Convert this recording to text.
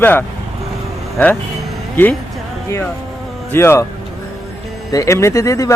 হ্যাঁ, কি? জিও। জিও। তো এমনিতে দিয়ে দিবা?